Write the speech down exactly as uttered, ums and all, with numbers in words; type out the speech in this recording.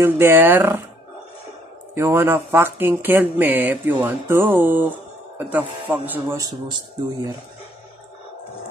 There. You wanna fucking kill me if you want to. What the fuck is I supposed to do here?